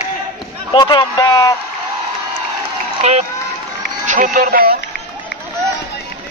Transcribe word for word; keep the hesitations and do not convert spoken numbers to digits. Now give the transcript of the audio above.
প্রথম বল খুব সুন্দর বল।